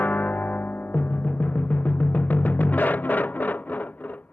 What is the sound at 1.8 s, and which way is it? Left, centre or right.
Timpani, left.